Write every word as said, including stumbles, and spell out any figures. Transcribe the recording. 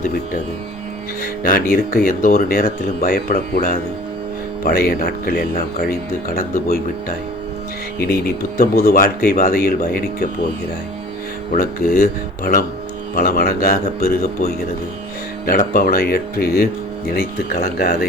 விட்டது. நான் இருக்க எந்த ஒரு நேரத்திலும் பயப்படக்கூடாது. பழைய நாட்கள் எல்லாம் கழிந்து கடந்து போய்விட்டாய். இனி நீ புத்தம்புது வாழ்க்கை பாதையில் பயணிக்கப் போகிறாய். உனக்கு பணம் பல மடங்காக பெருகப் போகிறது. நடப்பவனை ஏற்று நினைத்து கலங்காதே.